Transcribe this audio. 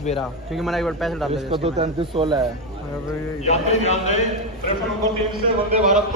मेरा, क्योंकि मैंने एक बार पैसे डाले। इसको तो 3316 है। यात्री ध्यान दें, प्लेटफॉर्म नंबर 3 से वंदे भारत।